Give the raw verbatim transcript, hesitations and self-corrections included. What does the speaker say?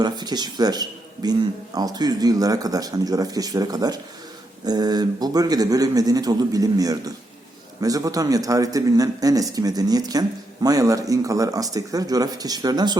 Coğrafi keşifler bin altı yüzlü yıllara kadar, hani coğrafi keşiflere kadar e, bu bölgede böyle bir medeniyet olduğu bilinmiyordu. Mezopotamya tarihte bilinen en eski medeniyetken Mayalar, İnkalar, Aztekler coğrafi keşiflerden sonra.